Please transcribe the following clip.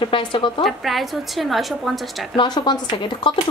প্রাইসটা কত? এটা প্রাইস হচ্ছে 950 টাকা। 950 টাকা। এটা কতটুকু?